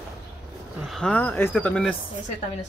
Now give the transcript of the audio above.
Ajá, este también es... Ese también es.